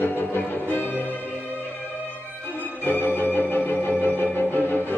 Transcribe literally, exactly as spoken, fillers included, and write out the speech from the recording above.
(no speech)